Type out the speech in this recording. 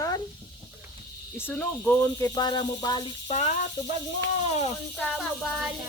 Isunugon kay para mo balik pa. Tubag mo. Unta mo balik.